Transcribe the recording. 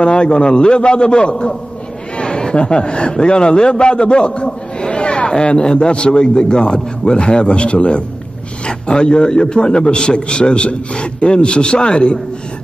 And I are going to live by the book. We're going to live by the book. And that's the way that God would have us to live. Your point number 6 says, in society,